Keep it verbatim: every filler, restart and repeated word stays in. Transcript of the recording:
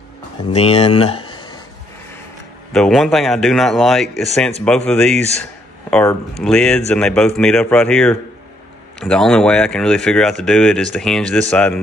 And then the one thing I do not like is since both of these are lids and they both meet up right here, the only way I can really figure out to do it is to hinge this side and